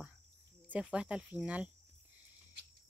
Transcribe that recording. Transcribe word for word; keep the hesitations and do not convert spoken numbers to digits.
Se fue hasta el final.